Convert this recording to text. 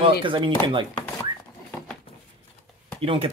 Well, because I mean, you can like, you don't get